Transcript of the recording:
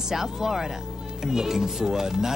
South Florida. I'm looking for not.